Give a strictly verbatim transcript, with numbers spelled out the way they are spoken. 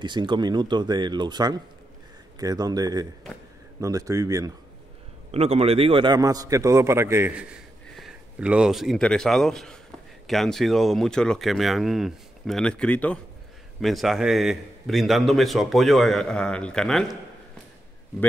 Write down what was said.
Veinticinco minutos de Lausanne, que es donde, donde estoy viviendo. Bueno, como les digo, era más que todo para que los interesados, que han sido muchos los que me han, me han escrito mensajes brindándome su apoyo al canal.